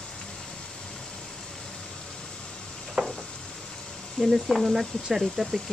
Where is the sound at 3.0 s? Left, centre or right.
Centre.